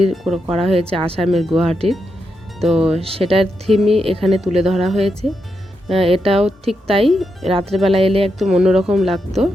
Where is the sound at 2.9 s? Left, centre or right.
Centre.